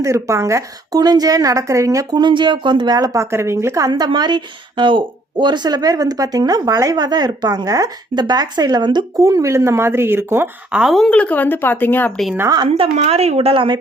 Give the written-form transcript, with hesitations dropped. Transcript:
இருப்பாங்க. குனிஞ்சே நடக்கிறவங்க, குனிஞ்சே உட்காந்து வேலை பார்க்குறவங்களுக்கு அந்த மாதிரி ஒரு சில பேர் வந்து பார்த்தீங்கன்னா வளைவாக தான் இருப்பாங்க. இந்த பேக் சைடில் வந்து கூன் விழுந்த மாதிரி இருக்கும். அவங்களுக்கு வந்து பார்த்தீங்க அப்படின்னா அந்த மாதிரி உடல் அமைப்பு.